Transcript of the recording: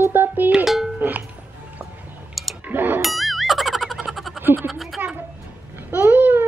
Tapi. Ini.